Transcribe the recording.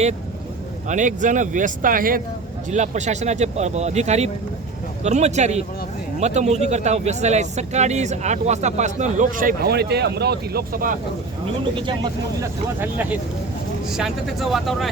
अनेक जण व्यस्त आहेत. जिल्हा प्रशासनाचे अधिकारी, कर्मचारी मतमोजणीकरता व्यस्त झाले आहेत. सकाळी 8 वाजतापासून लोकशाही भवन येथे अमरावती लोकसभा निवडणुकीच्या मतमोजणीला सुरुवात झालेली आहे. शांततेचं वातावरण आहे.